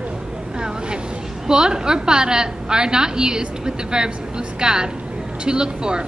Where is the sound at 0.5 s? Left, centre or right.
Right.